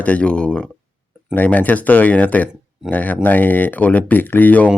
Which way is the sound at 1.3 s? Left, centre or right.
Left.